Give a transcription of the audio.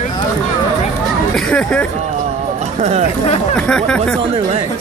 What's on their legs?